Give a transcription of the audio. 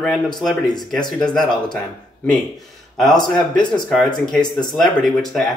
Random celebrities. Guess who does that all the time? Me. I also have business cards in case the celebrity, which they